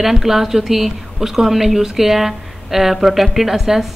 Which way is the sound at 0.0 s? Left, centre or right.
Centre.